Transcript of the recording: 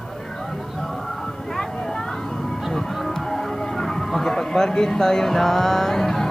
Makipag-bargain tayo ng